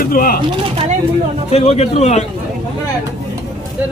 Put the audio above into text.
எடுத்துட்டு வா. சரி, ஓகே, எடுத்துட்டு வா.